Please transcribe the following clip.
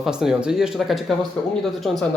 Fascynujące. I jeszcze taka ciekawostka u mnie dotycząca.